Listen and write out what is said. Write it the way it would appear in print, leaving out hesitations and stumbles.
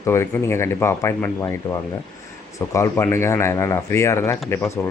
வரைக்கும் நீங்கள் கண்டிப்பாக அப்பாயின்மெண்ட் வாங்கிட்டு வாங்க. ஸோ கால் பண்ணுங்கள். நான் ஃப்ரீயாக இருந்தால் கண்டிப்பாக சொல்கிறேன்.